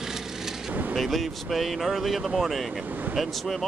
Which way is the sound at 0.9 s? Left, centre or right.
Centre.